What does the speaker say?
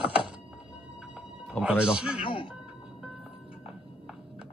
Ông ta đây rồi.